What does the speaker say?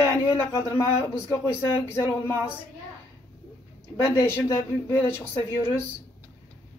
Yani öyle kaldırma, buzga koysa güzel olmaz. Ben de eşim de böyle çok seviyoruz.